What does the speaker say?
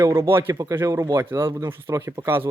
У роботі, покажи у роботі. Зараз будемо щось трохи показувати.